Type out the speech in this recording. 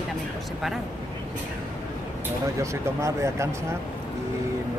También por separado. Bueno, yo soy Tomás de Acansa y